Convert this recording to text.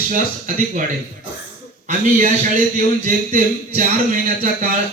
विश्वास अधिक वाढेल. आम्ही या शाळेत येऊन जेमतेम 4 महिन्याचा काळ.